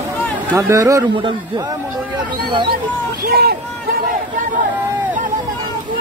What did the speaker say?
Na dero rumo ta je.